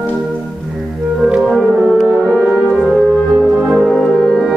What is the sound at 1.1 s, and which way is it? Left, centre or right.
Music, centre.